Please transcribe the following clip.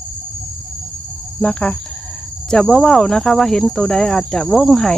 นะคะ จะบ่เว้านะคะ ว่าเห็นตัวใดอาจจะวงให้